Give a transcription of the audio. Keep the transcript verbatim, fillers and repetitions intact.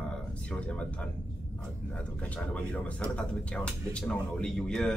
ሲሮጥ የመጣን አጥብቀህ ጫነው በሚለው መሰረት አጥብቄ አሁን ልጭነው ነው። ልዩ።